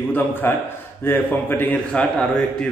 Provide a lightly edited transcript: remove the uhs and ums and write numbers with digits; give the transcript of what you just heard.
গুদাম খাট, যে ফর্ম কাটিং এর খাট, আরও একটি।